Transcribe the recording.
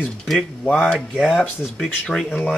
These big wide gaps, this big straight line.